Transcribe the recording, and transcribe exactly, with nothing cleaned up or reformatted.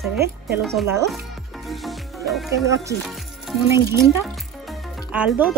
Se ve de los dos lados. Luego, ¿qué veo aquí? Una enguinda Aldo.